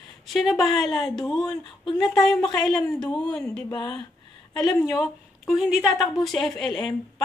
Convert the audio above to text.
Siya na bahala dun. Huwag na tayo makialam dun, 'di ba? Alam nyo, kung hindi tatakbo si FLM,